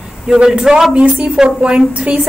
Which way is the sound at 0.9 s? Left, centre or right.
Right.